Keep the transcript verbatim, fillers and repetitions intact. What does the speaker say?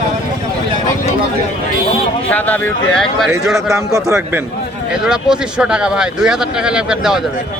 সাদা বিউটি একবার। এই জোড়ার দাম কত রাখবেন? এই জোড়া পঁচিশশো টাকা ভাই, দুই হাজার টাকা একবার দেওয়া যাবে।